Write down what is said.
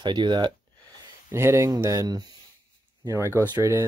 If I do that in hitting, then, you know, I go straight in.